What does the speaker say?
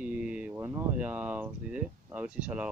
Y bueno, ya os diré, a ver si sale algo.